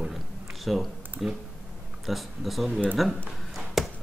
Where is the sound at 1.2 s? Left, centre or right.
Centre.